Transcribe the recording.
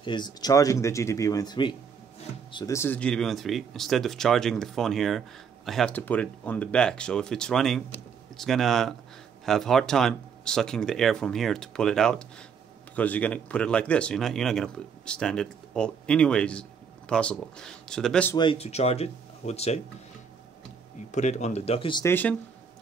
Is charging the GDP Win3. So this is GDP Win3. Instead of charging the phone here, I have to put it on the back. So if it's running, it's gonna have hard time sucking the air from here to pull it out, because you're gonna put it like this. You're not gonna stand it all anyways possible. So the best way to charge it, I would say, you put it on the docking station.